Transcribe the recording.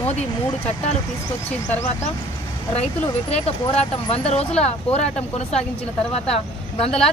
మోదీ 3 చట్టాలు తీసుకొచ్చిన తర్వాత రైతులు వ్యతిరేక పోరాటం 100 రోజుల పోరాటం కొనసాగించిన తర్వాత వందలాది.